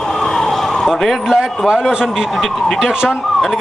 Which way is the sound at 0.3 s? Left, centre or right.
Centre.